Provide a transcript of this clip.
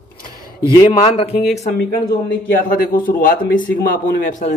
ये मान रखेंगे एक समीकरण जो हमने किया था, देखो शुरुआत में सिग्मा अपॉन में एप्सिलॉन।